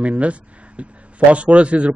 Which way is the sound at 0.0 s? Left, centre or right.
Right.